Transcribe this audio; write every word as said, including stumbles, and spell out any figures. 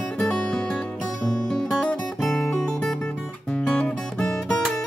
(no speech)